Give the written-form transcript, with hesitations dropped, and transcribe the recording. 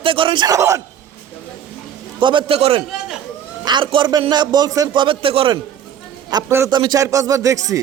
করেন সেটা বলেন, কবে করেন? আর করবেন না বলছেন, কবে করেন? আপনারা তো আমি 4-5 বার দেখছি।